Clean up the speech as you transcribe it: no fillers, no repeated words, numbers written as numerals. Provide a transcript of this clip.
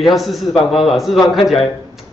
不要四四方方嘛，四四方看起来。